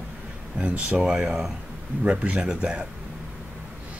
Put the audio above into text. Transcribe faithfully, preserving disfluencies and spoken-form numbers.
And so I uh, represented that.